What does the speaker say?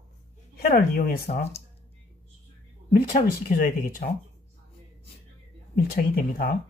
헤라를 이용해서 밀착을 시켜줘야 되겠죠. 밀착이 됩니다.